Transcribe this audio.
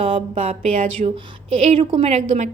বা পেঁয়াজু এইরকমের একদম।